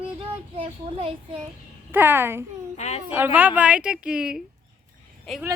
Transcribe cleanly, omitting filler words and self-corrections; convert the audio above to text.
ফুল হয়েছে। তাই? আর বাবা, এটা কি? এগুলো।